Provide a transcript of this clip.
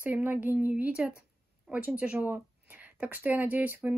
И многие не видят. Очень тяжело. Так что я надеюсь, вы